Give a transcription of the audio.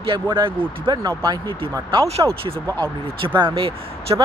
ပြိုင်ပွဲတိုင်းကိုဒီဘက်နောက်ပိုင်းနှစ်တွေမှာတောက်လျှောက်ခြေစွမ်းအောင်နေတဲ့ဂျပန်ပဲ။ဂျပ